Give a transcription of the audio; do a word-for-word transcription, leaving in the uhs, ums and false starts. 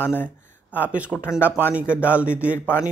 है। आप इसको ठंडा पानी का डाल दीजिए, पानी।